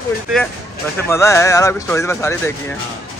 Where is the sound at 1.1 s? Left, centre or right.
Centre.